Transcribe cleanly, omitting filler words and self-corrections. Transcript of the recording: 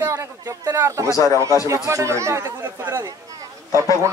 ఒకసారి అవకాశం ఇచ్చి చూడండి, తప్పకుండా.